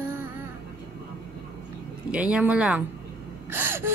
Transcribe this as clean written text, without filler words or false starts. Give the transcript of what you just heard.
Ganyan mo lang.